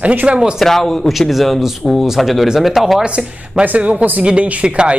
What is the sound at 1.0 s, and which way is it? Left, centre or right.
Speech, centre.